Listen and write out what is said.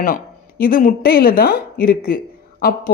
இது முட்டையில் தான் இருக்குது. அப்போ.